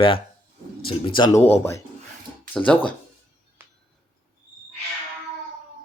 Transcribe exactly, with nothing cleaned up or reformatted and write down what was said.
चल, मी चाललो. ओ बाय, चल जाऊ का?